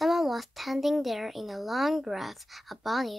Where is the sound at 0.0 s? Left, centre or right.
Centre.